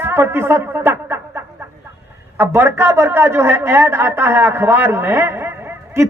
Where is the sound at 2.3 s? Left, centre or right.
Right.